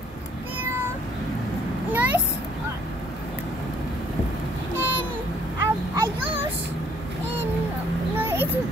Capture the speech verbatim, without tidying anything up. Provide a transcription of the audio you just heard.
Pero no es en um, ayos. En, no, it's.